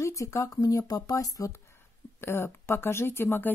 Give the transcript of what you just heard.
Как мне попасть, вот покажите магазин.